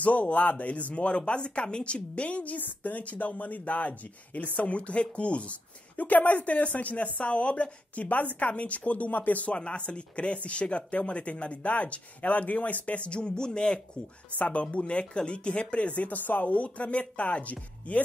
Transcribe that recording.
Isolada, eles moram basicamente bem distante da humanidade, eles são muito reclusos. E o que é mais interessante nessa obra, que basicamente quando uma pessoa nasce ali, cresce, chega até uma determinada idade, ela ganha uma espécie de um boneco, sabe, uma boneca ali que representa sua outra metade. E